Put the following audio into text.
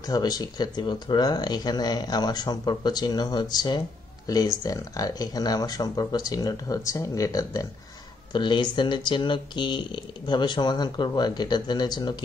হবে শিক্ষার্থী বন্ধুরা, এখানে আমার সম্পর্ক চিহ্ন হচ্ছে লেস দেন, আর এখানে আমার সম্পর্ক চিহ্নটা হচ্ছে গ্রেটার দেন। তো লেস দেনের জন্য কিভাবে সমাধান করব আর গ্রেটার দেনের জন্য।